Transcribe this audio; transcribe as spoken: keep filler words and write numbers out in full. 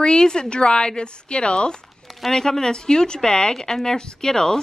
Freeze-dried Skittles. And they come in this huge bag, and they're Skittles.